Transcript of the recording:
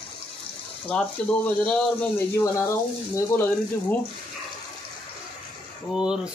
रात के 2 बज रहे हैं और मैं मैगी बना रहा हूँ। मेरे को लग रही थी भूख और।